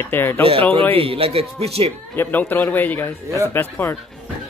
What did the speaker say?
There. Don't throw it away. Like a spaceship. Yep, don't throw it away, you guys. That's the best part.